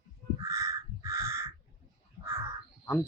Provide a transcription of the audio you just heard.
हम।